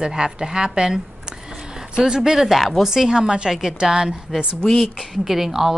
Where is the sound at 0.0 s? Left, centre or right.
Centre.